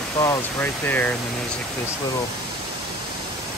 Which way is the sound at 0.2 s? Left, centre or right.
Centre.